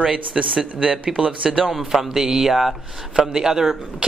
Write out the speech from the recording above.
The people of Sodom from the other